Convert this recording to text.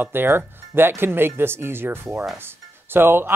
There that can make this easier for us. So